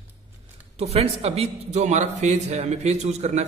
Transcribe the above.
तो फ्रेंड्स अभी जो हमारा फेज है, हमें फेज चूज करना है।